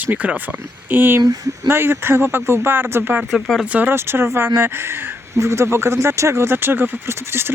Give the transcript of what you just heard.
Mikrofon. No i ten chłopak był bardzo, bardzo, bardzo rozczarowany. Mówił do Boga, no dlaczego, dlaczego, po prostu przecież tyle